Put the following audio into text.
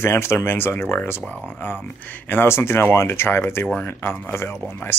Revamped their men's underwear as well. And that was something I wanted to try, but they weren't available in my